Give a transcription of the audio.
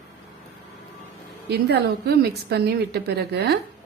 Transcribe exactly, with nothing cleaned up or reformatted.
இந்த அளவுக்கு மிக்ஸ் பண்ணி விட்ட பிறகு.